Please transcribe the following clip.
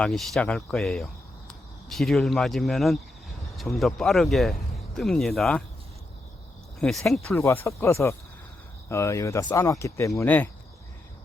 나기 시작할 거예요. 비료를 맞으면은 좀 더 빠르게 뜹니다. 생풀과 섞어서 여기다 싸놨기 때문에.